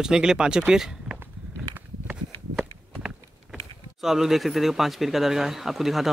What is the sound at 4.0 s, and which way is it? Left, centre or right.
Speech, centre.